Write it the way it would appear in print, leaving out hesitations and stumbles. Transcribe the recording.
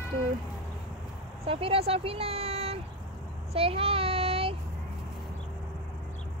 Tuh. Safira, Safina, say hi.